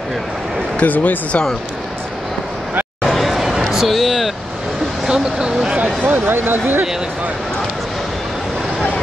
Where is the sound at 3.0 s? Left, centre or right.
Centre.